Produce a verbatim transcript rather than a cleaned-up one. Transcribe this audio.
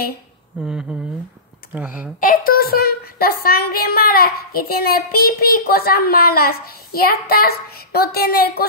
Ujú. Ajá. Estos son la sangre mala que tiene pipi y cosas malas. Y estas no tiene cosas.